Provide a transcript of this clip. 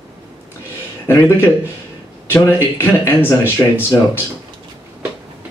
And we look at Jonah, it kind of ends on a strange note.